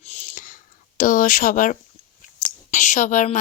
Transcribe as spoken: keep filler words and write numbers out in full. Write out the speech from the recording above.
তো সবার সবার।